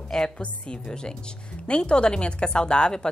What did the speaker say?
É possível, gente. Nem todo alimento que é saudável pode